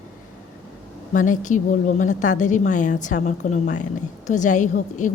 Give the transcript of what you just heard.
মানে কি বলবো, মানে তাদেরই মায়া আছে, আমার কোনো মায়া নেই। তো যাই হোক।